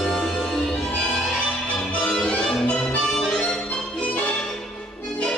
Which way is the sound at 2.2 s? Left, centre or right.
Left.